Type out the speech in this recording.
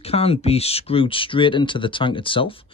Can be screwed straight into the tank itself.